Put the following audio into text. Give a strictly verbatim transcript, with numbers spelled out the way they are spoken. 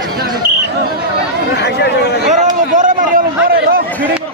বড় মারি।